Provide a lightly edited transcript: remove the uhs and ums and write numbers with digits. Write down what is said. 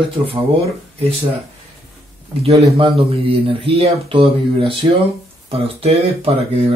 Vuestro favor, esa, yo les mando mi energía, toda mi vibración para ustedes, para que de